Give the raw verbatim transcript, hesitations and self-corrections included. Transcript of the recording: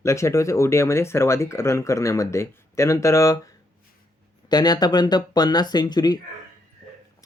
लक्षात ठेवायचं, O D आयमध्ये सर्वाधिक रन करण्यामध्ये. त्यानंतर त्याने आतापर्यंत पन्नास सेंचुरी.